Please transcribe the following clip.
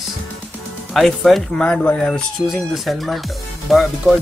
I felt mad while I was choosing this helmet because